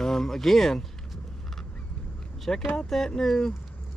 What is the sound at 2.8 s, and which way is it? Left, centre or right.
Speech, centre.